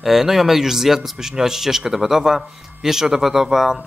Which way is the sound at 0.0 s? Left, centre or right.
Centre.